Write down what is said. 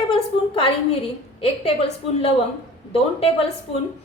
Tablespoon काळी मिरी, 1 tablespoon लवंग, 2 टेबलस्पून.